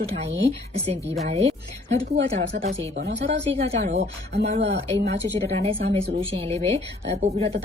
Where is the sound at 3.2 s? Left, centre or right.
Right.